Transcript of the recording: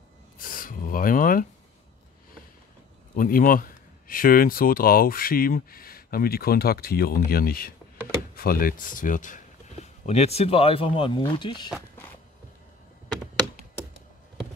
Zweimal. Und immer schön so drauf schieben, damit die Kontaktierung hier nicht verletzt wird. Und jetzt sind wir einfach mal mutig.